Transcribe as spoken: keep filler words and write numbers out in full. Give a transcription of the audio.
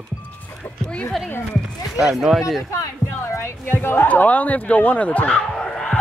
Where are you putting it? I have no idea. Times, no, right? You gotta go. Oh, I only have to go one other time.